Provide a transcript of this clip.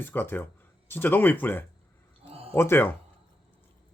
있을 것 같아요. 진짜 너무 이쁘네. 어때요?